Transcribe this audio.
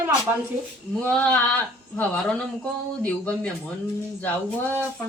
આવવાનું છે? હું આ હવારોનો મૂકો દેવુભાઈ મહેમાન જાવું હોય પણ.